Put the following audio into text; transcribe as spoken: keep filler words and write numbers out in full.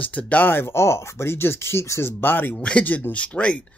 To dive off, but he just keeps his body rigid and straight.